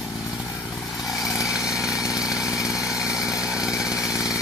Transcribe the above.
(no speech)